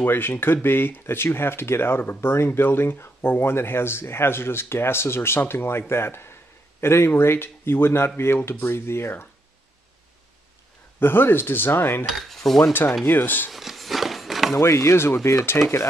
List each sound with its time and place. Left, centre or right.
0.0 s speech: left
11.0 s speech: left
12.1 s cutlery: centre
13.0 s speech: left
13.5 s a sound: centre
14.6 s speech: left